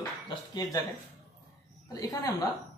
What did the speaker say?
Just k এর জায়গায়। তাহলে এখানে আমরা